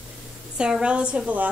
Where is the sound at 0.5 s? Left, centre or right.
Centre.